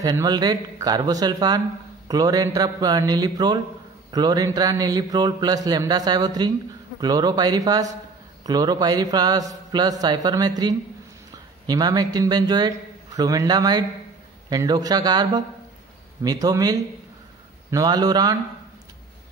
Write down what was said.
Phenol red, carbosulfan, chlorantraniliprole, chlorantraniliprole plus lambda cyhalothrin, chlorpyrifos, chlorpyrifos plus cypermethrin, emamectin benzoate, flubendiamide, indoxacarb, methomyl, novaluron.